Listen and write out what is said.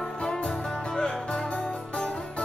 (no speech)